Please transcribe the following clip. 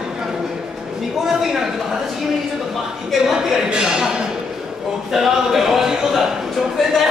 2コーナーの時なんかちょっと外し気味にちょっと、一回待ってから行けるな。お、来たなと思って、おしいことだ、直線だよ。